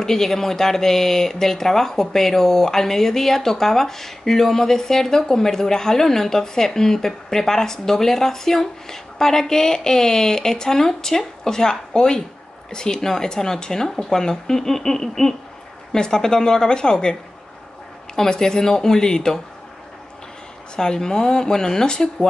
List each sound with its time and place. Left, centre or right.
0.0 s speech: centre
18.3 s speech: left
20.7 s speech: left